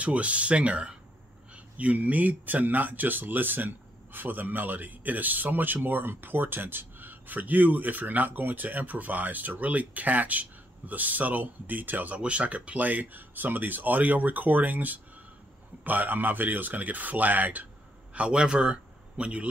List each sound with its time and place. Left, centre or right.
0.0 s speech: right
18.1 s speech: right